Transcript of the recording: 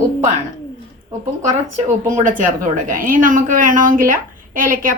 ഉപ്പാണ്. ഉപ്പും കുറച്ച് ഉപ്പും കൂടെ ചേർത്ത് കൊടുക്കുക. ഇനി നമുക്ക് വേണമെങ്കിൽ ഏലക്ക.